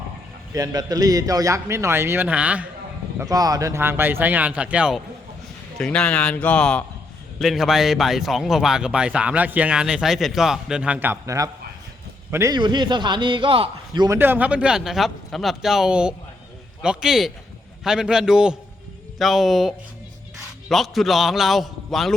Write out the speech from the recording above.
เปลี่ยนแบตเตอรี่เจ้ายักษ์นิดหน่อยมีปัญหา แล้วก็เดินทางไปไซต์งานสักแก้ว ถึงหน้างานก็ เล่นเข้าไปบ่าย2กว่าๆกับบ่าย3แล้วเคลียร์งานในไซต์เสร็จก็เดินทางกลับนะครับ วันนี้อยู่ที่สถานีก็อยู่เหมือนเดิมครับเพื่อนๆนะครับสำหรับเจ้า ล็อกกี้ให้เพื่อนๆดู เจ้า ล็อกสุดหล่อของเราวาง